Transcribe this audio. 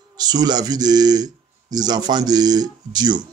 Sous la vie des enfants de Dieu.